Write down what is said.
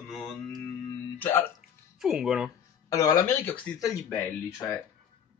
Non, cioè, Fungono. Allora, l'America ha questi dettagli belli, cioè.